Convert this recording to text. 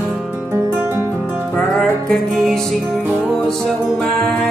Pagkagising mo sa umaga.